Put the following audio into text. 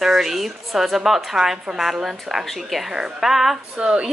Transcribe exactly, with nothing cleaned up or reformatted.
thirty, so it's about time for Madeline to actually get her bath. So